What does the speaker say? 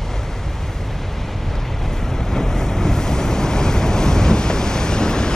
(no speech)